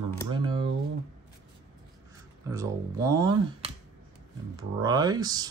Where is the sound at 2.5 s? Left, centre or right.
Centre.